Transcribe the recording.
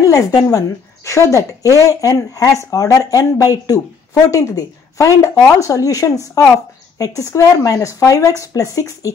Less than 1, show that an has order n by 2. 14th, find all solutions of x square minus 5x plus 6.